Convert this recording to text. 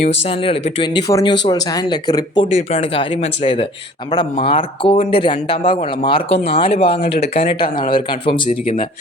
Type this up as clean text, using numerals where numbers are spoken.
News ചാനലുകൾ ഇപ്പോൾ 24 news പോലുള്ള ചാനലൊക്കെ റിപ്പോർട്ട് ചെയ്തപ്പോഴാണ് കാര്യം മനസ്സിലായത്. നമ്മുടെ മാർക്കോവിന്റെ രണ്ടാം ഭാഗമുള്ള മാർക്കോ 4 ഭാഗങ്ങളായിട്ട് എടുക്കാനായിട്ടാണ് അവർ കൺഫേം ചെയ്തിരിക്കുന്നത്.